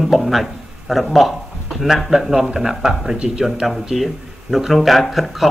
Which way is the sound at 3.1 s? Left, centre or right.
Right.